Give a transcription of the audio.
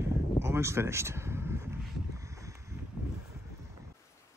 Almost finished.